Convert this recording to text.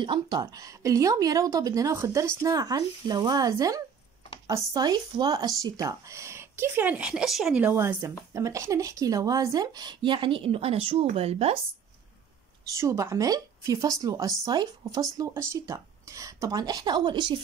الأمطار. اليوم يا روضة بدنا ناخذ درسنا عن لوازم الصيف والشتاء. كيف يعني إحنا إيش يعني لوازم؟ لما إحنا نحكي لوازم يعني انه أنا شو بلبس، شو بعمل في فصل الصيف وفصل الشتاء. طبعا إحنا أول إشي.